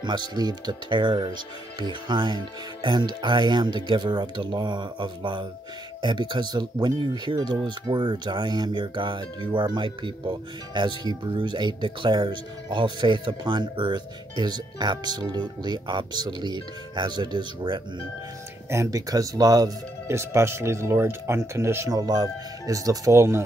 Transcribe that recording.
Must leave the tares behind. And I am the giver of the law of love. And because when you hear those words, I am your God, you are my people, as Hebrews 8 declares, all faith upon earth is absolutely obsolete, as it is written. And because love, especially the Lord's unconditional love, is the fullness.